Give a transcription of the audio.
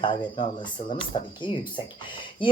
Kaybetme olasılığımız tabii ki yüksek.